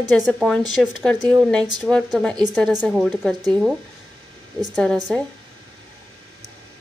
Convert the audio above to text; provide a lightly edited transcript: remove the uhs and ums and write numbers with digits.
जैसे point shift करती हूँ नेक्स्ट वर्क, तो मैं इस तरह से होल्ड करती हूँ, इस तरह से।